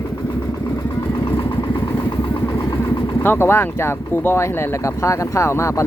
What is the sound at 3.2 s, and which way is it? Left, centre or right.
Speech, left.